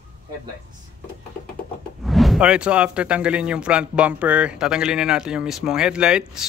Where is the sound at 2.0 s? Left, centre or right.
Centre.